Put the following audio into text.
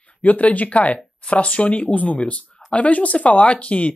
E outra dica é, fracione os números. Ao invés de você falar que